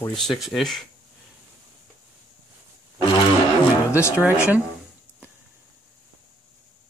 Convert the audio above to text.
46-ish. We go this direction.